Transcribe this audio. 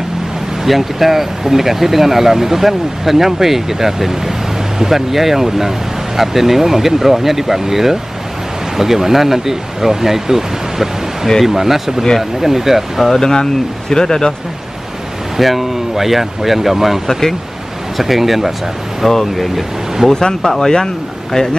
Yang kita komunikasi dengan alam itu kan ternyampe kita artinya. Bukan dia yang wenang. Artinya mungkin rohnya dipanggil, bagaimana nanti rohnya itu di mana sebenarnya kan itu artinya. Dengan sira dadosnya? Yang Wayan, Wayan Gamang. Saking? Saking Denpasar. Oh, nggih, nggih. Barusan Pak Wayan kayaknya.